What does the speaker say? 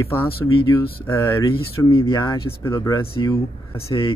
Faço vídeos, registro minhas viagens pelo Brasil, passei.